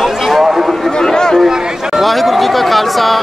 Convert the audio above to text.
واہگرو جی کا خالصہ۔